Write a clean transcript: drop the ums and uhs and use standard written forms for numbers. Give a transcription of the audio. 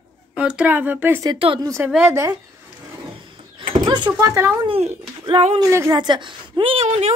O travă peste tot, nu se vede. Nu știu, poate la unii le greață. Mie unde.